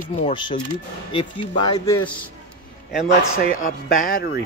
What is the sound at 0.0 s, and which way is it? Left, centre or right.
Speech, centre.